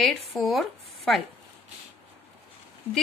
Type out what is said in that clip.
845.